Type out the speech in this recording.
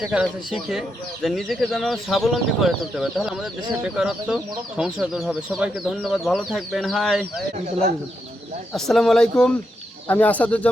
শেখার আছে শিখে যে নিজেকে যেন স্বাবলম্বী করে তুলতে পারে, তাহলে আমাদের দেশের বেকারত্ব সমস্যা দূর হবে। সবাইকে ধন্যবাদ, ভালো থাকবেন। হাই। আসসালামু আলাইকুম, আমি আসাদুজ্জামান।